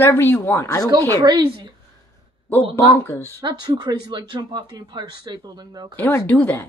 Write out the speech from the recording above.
Whatever you want. I don't care. Go crazy. Go bonkers. Not too crazy, like jump off the Empire State Building, though. You don't do that.